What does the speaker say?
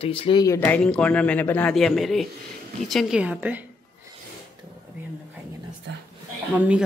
तो इसलिए ये डाइनिंग कॉर्नर मैंने बना दिया मेरे किचन के यहाँ पे। तो अभी हम लोग खाएंगे नाश्ता। मम्मी का।